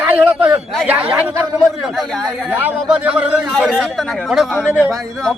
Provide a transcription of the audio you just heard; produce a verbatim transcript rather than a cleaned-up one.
ಯಾರು ಹೇಳತ್ತ ಹೇಳಿ. ಯಾ- ಯಾರು ಕರ್ಕೊಂಡ್ ಬಂದ್ರಿ ಹೇಳು. ಯಾವ ಒಬ್ಬ ಲೇಬರ್ ಕೊಡ ಸುಮ್ಮನೆ.